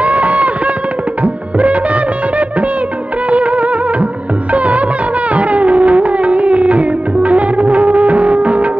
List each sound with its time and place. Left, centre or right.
0.0 s a sound: right
1.2 s music: right
3.3 s music: right